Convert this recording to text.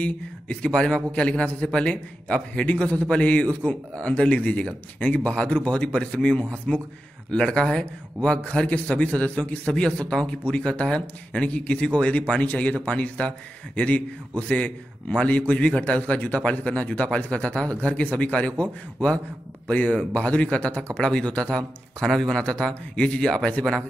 इसके बारे में आपको क्या लिखना है, सबसे पहले आप हेडिंग को सबसे पहले ही उसको अंदर लिख दीजिएगा, यानी कि बहादुर बहुत ही परिश्रमी हंसमुख लड़का है, वह घर के सभी सदस्यों की सभी आवश्यकताओं की पूरी करता है, यानी कि किसी को यदि पानी चाहिए तो पानी देता, यदि उसे मान लीजिए कुछ भी घटता है उसका जूता पॉलिश करना, जूता पॉलिश करता था, घर के सभी कार्यों को वह बहादुरी करता था, कपड़ा भी धोता था, खाना भी बनाता था। ये चीज़ें आप ऐसे बना।